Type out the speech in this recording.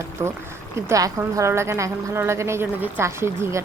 লাগতো, কিন্তু এখন ভালো লাগে না। এখন ভালো লাগে না এই জন্য যে চাষের ঝিঙ্গা।